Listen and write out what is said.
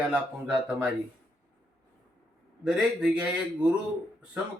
પહેલા પૂજા તમારી. દરેક જગ્યાએ ગુરુ સમ.